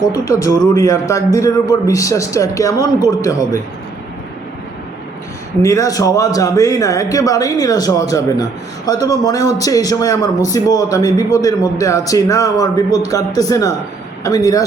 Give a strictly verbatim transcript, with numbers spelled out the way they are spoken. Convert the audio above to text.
কতটা জরুরি আর তাকদিরের উপর বিশ্বাসটা কেমন করতে হবে। নিরাশ হওয়া যাবেই না, একেবারেই নিরাশ হওয়া যাবে না। হয়তোবা মনে হচ্ছে এই সময় আমার মুসিবত, আমি বিপদের মধ্যে আছি, না আমার বিপদ কাটতেছে না, আমি নিরাশ।